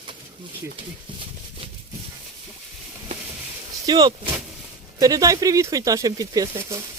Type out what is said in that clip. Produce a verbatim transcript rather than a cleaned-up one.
Ну, чистий. Стьоп, передай привіт хоч нашим підписникам.